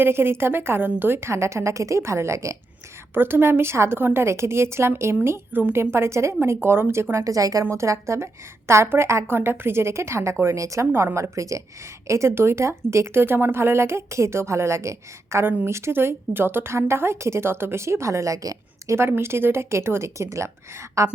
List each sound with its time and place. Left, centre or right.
0.0 s a woman's voice: right
3.2 s a woman's voice: right
7.3 s a woman's voice: right
7.6 s a woman's voice: right
10.6 s a woman's voice: right
10.9 s a woman's voice: right
12.3 s a woman's voice: right
18.9 s a woman's voice: right